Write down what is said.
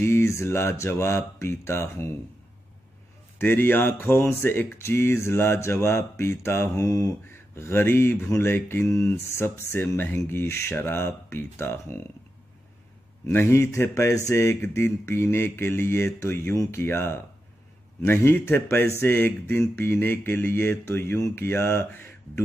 चीज़ लाजवाब पीता हूँ, तेरी आँखों से एक चीज़ लाजवाब पीता हूँ, गरीब हूँ लेकिन सबसे महंगी शराब पीता हूँ। नहीं थे पैसे एक दिन पीने के लिए तो यूं किया, नहीं थे पैसे एक दिन पीने के लिए तो यूं किया।